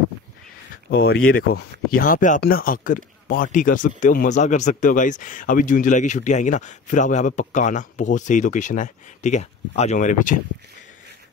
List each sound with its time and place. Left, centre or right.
0.8 s speech: left